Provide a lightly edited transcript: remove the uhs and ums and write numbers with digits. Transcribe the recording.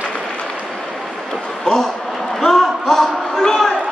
あ、すごい。